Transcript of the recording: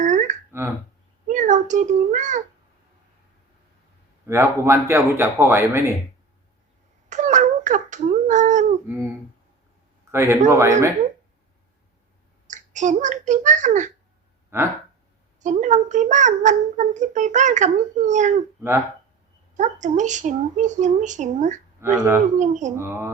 เออ เนี่ยเราใจดีมาก แล้วกุมารแก้วรู้จักพ่อไหวไหมนี่ เพิ่งมารู้กับถุงเงิน อืม เคยเห็นพ่อไหวไหม เห็นวันไปบ้านน่ะ ฮะ เห็นวันไปบ้านวันที่ไปบ้านกับมิเฮียง เหรอ ครับแต่ไม่เห็นไม่เฮียงไม่เห็นนะ อ้าวเหรอ ไม่เฮียงเห็น อ๋อ